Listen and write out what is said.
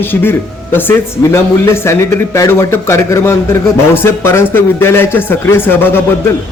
शिबिर तसेच विनामूल्य सॅनिटरी पॅड वाटप कार्यक्रमाअंतर्गत भाऊसाहेब परांजपे विद्यालयाच्या सक्रिय सहभागाबद्दल.